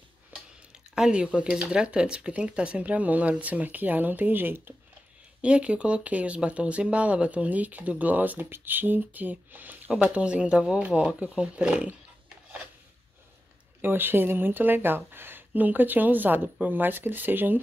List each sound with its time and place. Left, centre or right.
0.9 s speech: centre; by 4.7 s right
5.4 s speech: centre
13.7 s speech: right